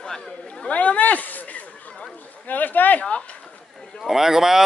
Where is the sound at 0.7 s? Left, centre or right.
Left.